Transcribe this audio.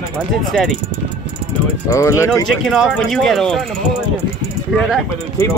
Runs it steady. Oh, look. Ain't no jicking off when you get home. Hear that? Keep